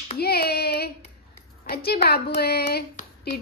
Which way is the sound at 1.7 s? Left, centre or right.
Left.